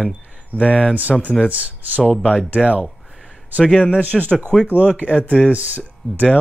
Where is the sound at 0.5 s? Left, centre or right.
Left.